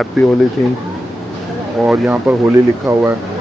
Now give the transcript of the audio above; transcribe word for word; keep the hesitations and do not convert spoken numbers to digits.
Happy Holi theme, और यहाँ पर होली लिखा हुआ है।